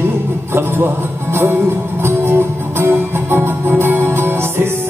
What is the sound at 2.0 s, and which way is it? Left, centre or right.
Music, right.